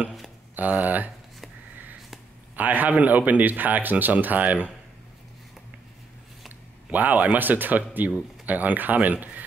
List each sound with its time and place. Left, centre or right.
0.6 s a man's voice: right
2.5 s a man's voice: right
6.9 s a man's voice: right